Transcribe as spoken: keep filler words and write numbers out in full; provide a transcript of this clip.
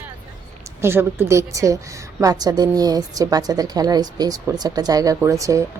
এসব একটু দেখছে, বাচ্চাদের নিয়ে এসছে, বাচ্চাদের খেলার স্পেস করেছে, একটা জায়গা করেছে।